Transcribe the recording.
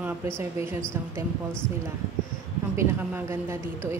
Mga preservations ng temples nila. Ang pinakamaganda dito is